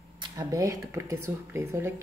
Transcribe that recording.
Aberto, porque é surpresa, olha aqui.